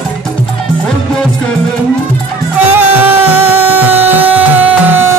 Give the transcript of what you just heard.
Ó gbó skelewu.